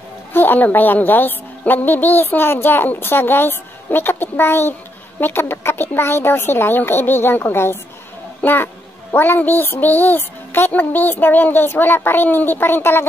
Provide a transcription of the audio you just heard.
Ay, ano ba yan guys? Nagbibihis nga siya guys. May kapitbahay daw sila, yung kaibigan ko guys, na walang bihis-bihis. Kahit magbihis daw yan guys, wala pa rin, hindi pa rin talaga.